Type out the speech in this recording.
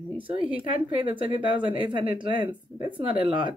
So he can't pay the 20,800 rands. That's not a lot.